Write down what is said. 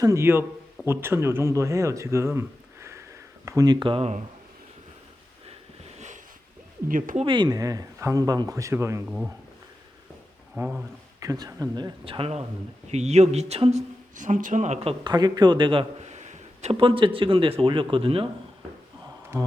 2억 5천 요 정도 해요, 지금. 보니까. 이게 포베이네. 방방 거실방이고. 괜찮은데? 잘 나왔는데. 2억 2천? 3천? 아까 가격표 내가 첫 번째 찍은 데서 올렸거든요.